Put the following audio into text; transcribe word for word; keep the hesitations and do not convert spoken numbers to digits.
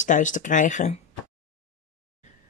Thuis te krijgen.